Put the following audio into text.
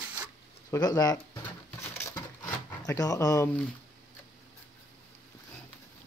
So I got that. I got